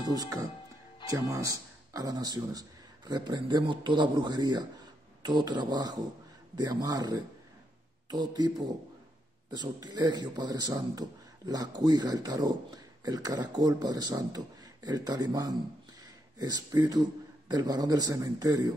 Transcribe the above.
Seduzca ya más a las naciones. Reprendemos toda brujería, todo trabajo de amarre, todo tipo de sortilegio, Padre Santo, la cuija, el tarot, el caracol, Padre Santo, el talimán, espíritu del varón del cementerio.